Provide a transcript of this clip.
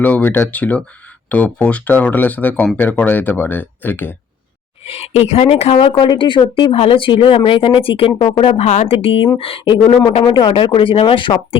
Better ছিল। তো 4 star হোটেলের সাথে কম্পেয়ার করা যেতে পারে একে। এখানে খাওয়ার কোয়ালিটি সত্যিই ভালো ছিল। আমরা এখানে চিকেন পকোড়া, ভাত, ডিম এগুলো মোটামুটি অর্ডার করেছিলাম। আর সব থেকে